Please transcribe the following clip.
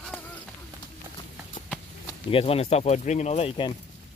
You guys want to stop for a drink and all that, you can.